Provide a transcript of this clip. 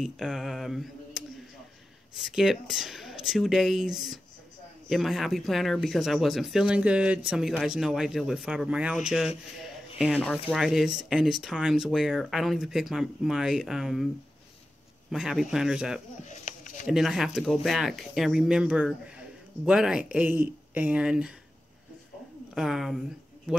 Skipped 2 days in my happy planner because I wasn't feeling good. Some of you guys know I deal with fibromyalgia and arthritis, and it's times where I don't even pick my happy planners up. And then I have to go back and remember what I ate and what